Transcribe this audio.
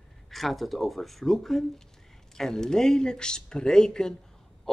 Gaat het over vloeken en lelijk spreken.